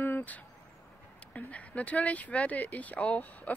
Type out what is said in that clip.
Und natürlich werde ich auch